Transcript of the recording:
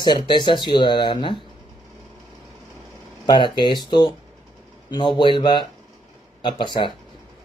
Certeza ciudadana para que esto no vuelva a pasar.